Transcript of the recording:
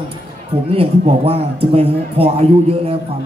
ผมนี่อย่างที่บอกว่า ทำไมฮะ พออายุเยอะแล้วความ